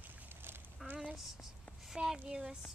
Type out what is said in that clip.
Honest, fabulous.